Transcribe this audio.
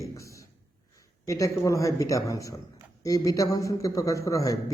এটাকে বলা হয় বিটা ফাংশন। এই বিটা ফাংশনকে প্রকাশ করা হয়।